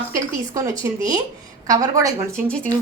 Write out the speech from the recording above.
వెళ్ళి తీసుకొని వచ్చింది. కవర్ కూడా ఇదిగోండి చించి.